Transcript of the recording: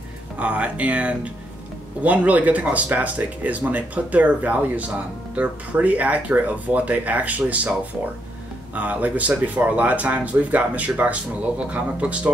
And one really good thing about Spazstix is when they put their values on, they're pretty accurate of what they actually sell for. Like we said before, a lot of times we've got mystery boxes from a local comic book store.